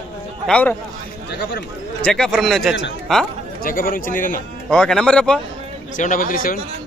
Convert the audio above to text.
ఎవరు? జగ్గాపురం నుంచి వచ్చా? జగ్గాపురం చిన్నీరన్న. ఓకే, నెంబర్ చెప్పు. 7337.